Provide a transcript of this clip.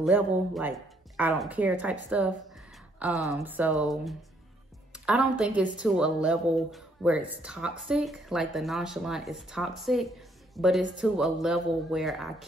Level, like I don't care type stuff. So I don't think it's to a level where it's toxic, like the nonchalant is toxic, but it's to a level where I